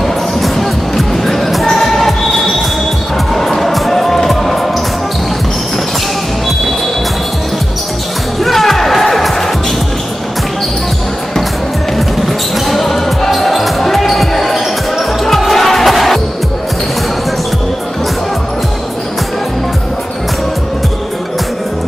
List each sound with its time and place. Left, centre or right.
0.0 s music: centre
8.5 s music: centre
12.6 s basketball bounce: centre